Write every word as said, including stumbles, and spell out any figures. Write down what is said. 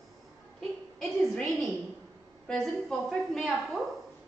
ठीक, it is raining, present perfect में आपको।